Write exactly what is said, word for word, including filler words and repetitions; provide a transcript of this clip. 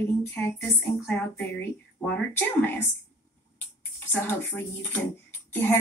Cactus and Cloudberry Water Gel Mask. So hopefully you can have